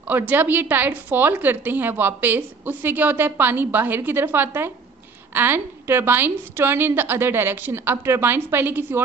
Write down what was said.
और जब ये टाइड फॉल करते हैं वापस, उससे क्या होता है, पानी बाहर की तरफ आता है and turbines turn in the other direction। अब टर्बाइंस पहले किसी और